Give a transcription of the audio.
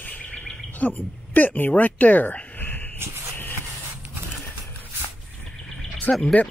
Something bit me right there. Something bit